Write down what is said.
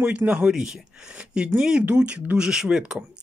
На горіхи. І дні йдуть дуже швидко.